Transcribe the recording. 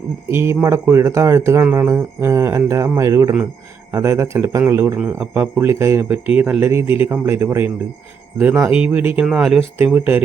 ഈ മടക്കുഴിയുടെ താഴത്ത് കാണാനാണ് എന്റെ അമ്മായിയുടെ വീടാണ്, അതായത് അച്ഛന്റെ പെങ്ങളുടെ വീടാണ്. അപ്പോൾ ആ പുള്ളിക്കാരിനെ പറ്റി നല്ല രീതിയിൽ കംപ്ലൈൻറ്റ് പറയുന്നുണ്ട്. ഇത് ഈ വീട് ഇരിക്കുന്ന 4 വശത്തെയും വീട്ടുകാർ.